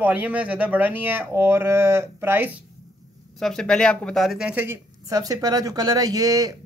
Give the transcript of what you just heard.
Volume है, ज़्यादा बड़ा नहीं है। और प्राइस सबसे पहले आपको बता देते हैं। अच्छा जी, सबसे पहला जो कलर है ये।